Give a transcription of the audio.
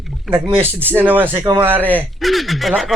Nag-message na naman si Kumare. Wala ko.